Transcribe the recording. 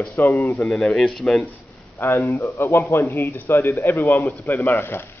Songs and then there were instruments, and at one point he decided that everyone was to play the maraca.